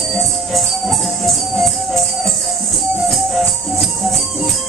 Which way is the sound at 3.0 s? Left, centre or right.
Centre.